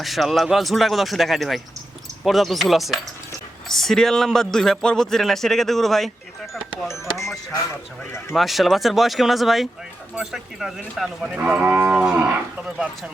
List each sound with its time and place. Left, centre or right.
0.0 s a man's voice: centre
8.3 s a man's voice: centre
11.3 s cattle: centre